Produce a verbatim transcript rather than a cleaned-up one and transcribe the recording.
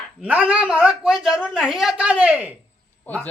ના ના, મારે કોઈ જરૂર નહીં અત્યારે.